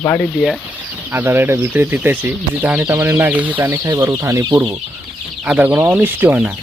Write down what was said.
বাড়ি দিয়ে আদার এটা ভিতরে দিতেছি, যেটা হানি তার মানে না গেছি তানি খাইবার উঠানি পড়বো, আদার কোনো অনিষ্ট হয় না।